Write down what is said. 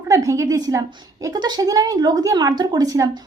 ভেঙে দিয়েছিলাম। একে তো সেদিন আমি লোক দিয়ে মারধর করেছিলাম।